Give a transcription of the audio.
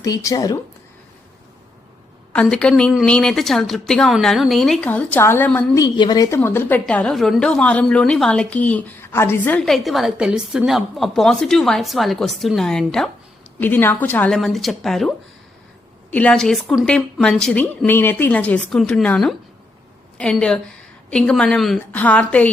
తీర్చారు. అందుకని నేనైతే చాలా తృప్తిగా ఉన్నాను. నేనే కాదు, చాలామంది ఎవరైతే మొదలు పెట్టారో రెండో వారంలోనే వాళ్ళకి ఆ రిజల్ట్ అయితే వాళ్ళకి తెలుస్తుంది. ఆ పాజిటివ్ వైబ్స్ వాళ్ళకి వస్తున్నాయంట. ఇది నాకు చాలామంది చెప్పారు. ఇలా చేసుకుంటే మంచిది. నేనైతే ఇలా చేసుకుంటున్నాను. అండ్ ఇంకా మనం హారతి.